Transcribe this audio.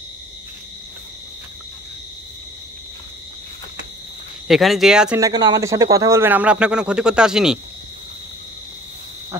এখানে যে আছেন না কেন আমাদের সাথে কথা বলবেন, আমরা আপনার কোনো ক্ষতি করতে আসিনি।